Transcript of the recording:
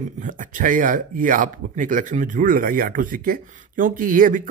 अच्छा है, ये आप अपने कलेक्शन में जरूर लगाइए आठों सिक्के, क्योंकि ये अभी।